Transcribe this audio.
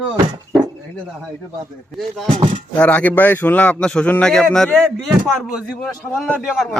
তা রাকিব ভাই, শুনলাম আপনার শ্বশুর নাকি আপনার বিয়ে করবো, জীবনে সামান্য বিয়ে করবো।